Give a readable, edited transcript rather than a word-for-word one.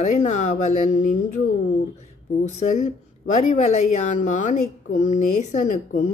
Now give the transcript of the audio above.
மறைநாவலன் நின்றூர் பூசல் வரிவளையான் மாணிக்கும் நேசனுக்கும்.